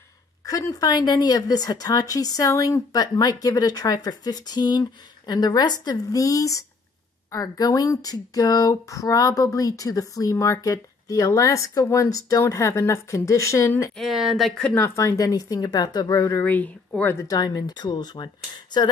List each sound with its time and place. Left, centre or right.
0.5 s a woman's voice: left
13.9 s speech: centre
15.0 s a woman's voice: left
16.3 s speech: left
17.3 s speech: left